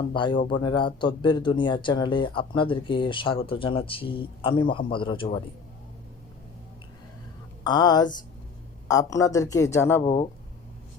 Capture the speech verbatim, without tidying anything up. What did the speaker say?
ভাই ও বোনেরা, তদবির দুনিয়া চ্যানেলে আপনাদেরকে স্বাগত জানাচ্ছি। আমি মোহাম্মদ রজব আলী। আজ আপনাদেরকে জানাবো।